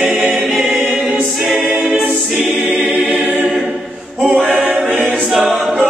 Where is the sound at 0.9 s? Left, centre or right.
Centre.